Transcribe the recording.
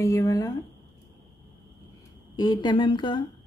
ये वाला 8 mm का।